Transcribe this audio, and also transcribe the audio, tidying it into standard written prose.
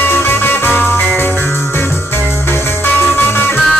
(no speech)